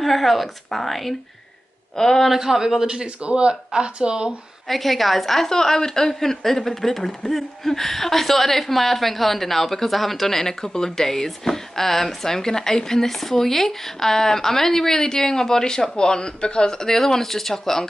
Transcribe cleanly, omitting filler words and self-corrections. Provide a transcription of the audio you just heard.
Her hair looks fine. Oh, and I can't be bothered to do schoolwork at all. Okay guys, I thought I'd open my advent calendar now because I haven't done it in a couple of days. So I'm gonna open this for you. I'm only really doing my Body Shop one because the other one is just chocolate on